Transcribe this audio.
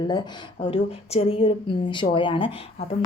ഒരു ചെറിയൊരു ഷോയാണ്. അപ്പം.